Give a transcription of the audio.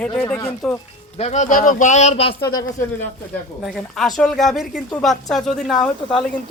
হেঁটে হেঁটে কিন্তু দেখো দেখো ভাই, আর বাচ্চা দেখো, চলে যাচ্ছে দেখো। দেখেন আসল গাভীর কিন্তু বাচ্চা যদি না হতো তাহলে কিন্তু।